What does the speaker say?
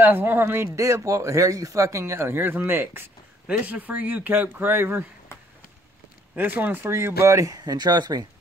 Guys want me dip? Well, here you fucking go. Here's a mix. This is for you, Cope Craver. This one's for you, buddy. And trust me,